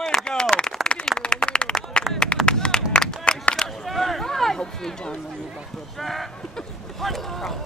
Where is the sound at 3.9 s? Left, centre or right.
Centre.